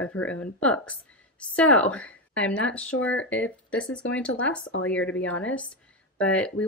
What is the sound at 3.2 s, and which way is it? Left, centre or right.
Speech, left.